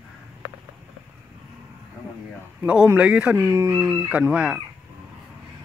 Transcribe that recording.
Nó còn nhiều. Nó ôm lấy cái thân cần hoa.